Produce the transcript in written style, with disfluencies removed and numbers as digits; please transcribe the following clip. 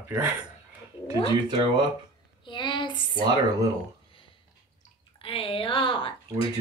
Here. Did you throw up? Yes. A lot or a little? A lot. Where'd you